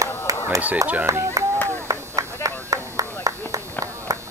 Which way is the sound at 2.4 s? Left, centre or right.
Left.